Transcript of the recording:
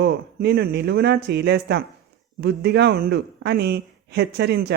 నిన్ను నిలువునా చీలేస్తాం, బుద్ధిగా ఉండు అని హెచ్చరించాడు.